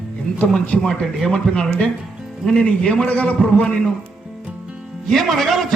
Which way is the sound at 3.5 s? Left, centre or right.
Left.